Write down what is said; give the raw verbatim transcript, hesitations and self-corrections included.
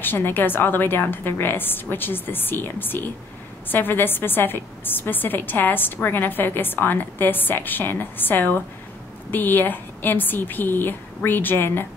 That goes all the way down to the wrist, which is the C M C. So for this specific, specific test, we're gonna focus on this section. So the M C P region.